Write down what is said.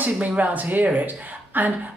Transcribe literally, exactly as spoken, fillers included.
Me round to hear it, and